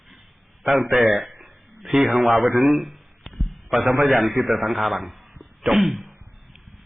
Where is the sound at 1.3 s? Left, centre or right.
Centre.